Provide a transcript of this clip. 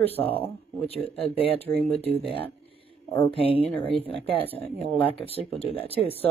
Cortisol, which a bad dream would do that, or pain or anything like that. So, you know, lack of sleep will do that too.